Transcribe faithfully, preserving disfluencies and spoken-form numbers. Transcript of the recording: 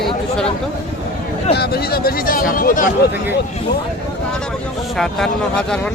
একটু সরেন তো। ছাপ্পান্ন থেকে সাতান্ন হাজার হলে।